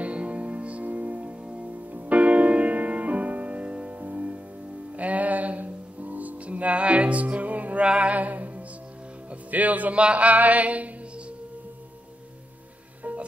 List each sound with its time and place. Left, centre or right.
0.0 s music: right
1.4 s music: right
1.7 s music: right
3.9 s music: right
7.8 s music: right